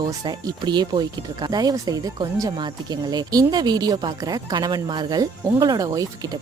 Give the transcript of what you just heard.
தோசை இப்படியே போய்கிட்டு இருக்கா? தயவு செய்து கொஞ்சம் மாத்திக்கங்களே. இந்த வீடியோ பாக்குற கணவன்மார்கள் உங்களோட ஒய்ஃப் கிட்ட.